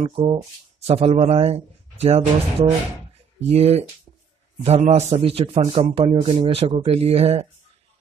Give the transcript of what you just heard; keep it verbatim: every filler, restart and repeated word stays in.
को सफल बनाएं। जी हाँ दोस्तों, ये धरना सभी चिटफंड कंपनियों के निवेशकों के लिए है।